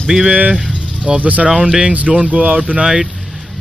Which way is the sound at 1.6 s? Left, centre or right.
Right.